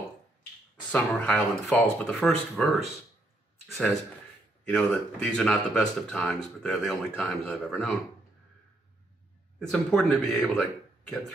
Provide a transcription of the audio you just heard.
Summer Highland Falls. But the first verse says, you know, that these are not the best of times, but they're the only times I've ever known. It's important to be able to get